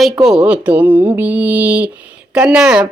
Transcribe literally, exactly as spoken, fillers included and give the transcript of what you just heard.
கோத்தும்பி கண்ண.